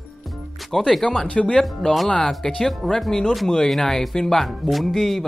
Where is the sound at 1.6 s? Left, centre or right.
Centre.